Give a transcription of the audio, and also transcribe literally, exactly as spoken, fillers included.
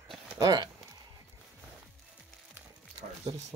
All right. Cards.